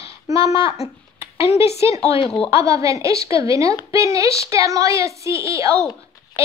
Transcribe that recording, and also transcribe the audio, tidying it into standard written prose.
Mama ein bisschen Euro. Aber wenn ich gewinne, bin ich der neue CEO.